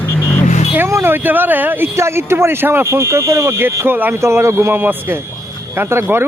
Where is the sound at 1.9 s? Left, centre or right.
Right.